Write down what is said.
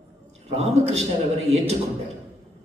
ராமகிருஷ்ணர் அவரை ஏற்றுக்கொண்டார்.